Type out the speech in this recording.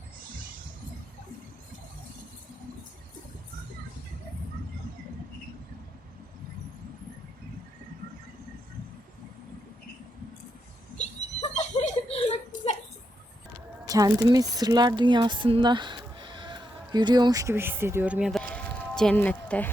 Kendimi sırlar dünyasında yürüyormuş gibi hissediyorum ya da cennette.